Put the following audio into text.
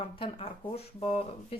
ten arkusz, bo wiecie,